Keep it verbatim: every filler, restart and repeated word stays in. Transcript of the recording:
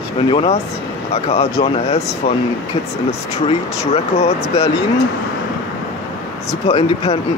Ich bin Jonas, aka John S. von Kids in the Street Records Berlin. Super Independent.